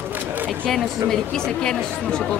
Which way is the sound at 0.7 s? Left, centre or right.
Centre.